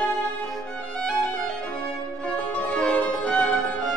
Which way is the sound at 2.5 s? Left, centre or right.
Left.